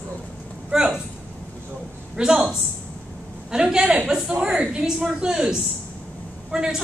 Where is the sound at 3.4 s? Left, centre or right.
Centre.